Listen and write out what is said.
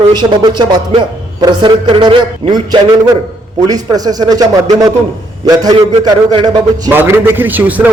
प्रवेशाबाबतच्या बातम्या प्रसारित करणाऱ्या न्यूज चॅनेलवर पोलीस प्रशासनाच्या माध्यमातून यथायोग्य कारवाई करण्याबाबतची मागणी देखील शिवसेना.